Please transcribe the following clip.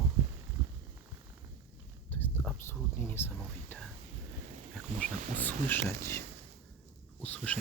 To jest absolutnie niesamowite, jak można usłyszeć.